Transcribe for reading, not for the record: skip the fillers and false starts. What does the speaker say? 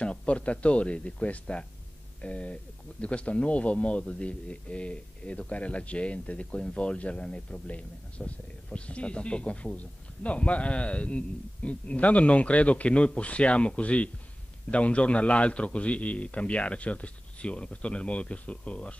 Sono portatori di questo nuovo modo di educare la gente, di coinvolgerla nei problemi. Non so se forse sono stato un po' confuso. No, ma intanto non credo che noi possiamo così da un giorno all'altro così cambiare certe istituzioni, questo nel modo più assoluto.